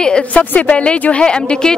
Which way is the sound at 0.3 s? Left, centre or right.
Left.